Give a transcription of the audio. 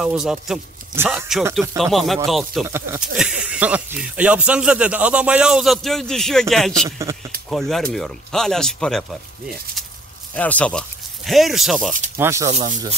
Uzattım. Tak çöktüm, tamamen kalktım. Yapsanıza dedi. Adam ayağı uzatıyor, düşüyor genç. Kol vermiyorum. Hala spor yaparım. Niye? Her sabah. Her sabah. Maşallah amca.